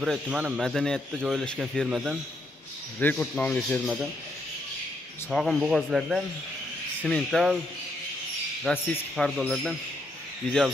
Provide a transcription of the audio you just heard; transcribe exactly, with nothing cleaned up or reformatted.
Tumani Madaniyatda joylashgan fermadan, Rekord nomli fermadan sog'in bo'g'ozlardan, semental, rossiyskiy pardolardan video.